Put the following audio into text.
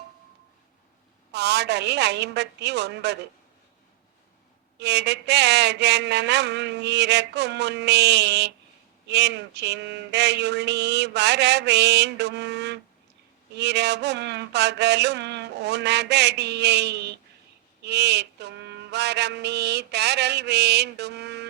பாடல் 59. எடுத்த ஜனனம் இறக்கும் முன்னே என் சிந்தையுள் நீ வர வேண்டும். இரவும் பகலும் உனதடியை ஏத்தும் வரம் நீ தரல் வேண்டும்.